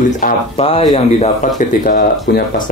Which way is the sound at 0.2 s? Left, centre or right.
Centre.